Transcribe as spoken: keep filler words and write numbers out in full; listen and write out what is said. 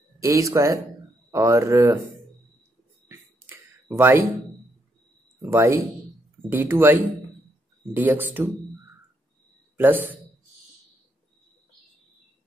ए square और y y d two y d x two plus।